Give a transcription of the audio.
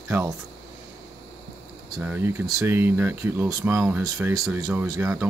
health. So you can see that cute little smile on his face that he's always got. Don't